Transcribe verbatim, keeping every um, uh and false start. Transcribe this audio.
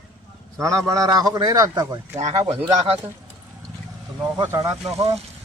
સણા બણા રાખો કે નહીં રાખતા કોઈ? રાખા, બધું રાખા છે. તો નોખો, સણા જ નોખો.